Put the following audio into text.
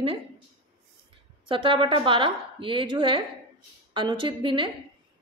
है। 17/12 ये जो है अनुचित भिन्न है।